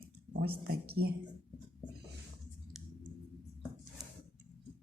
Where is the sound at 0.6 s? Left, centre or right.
Right.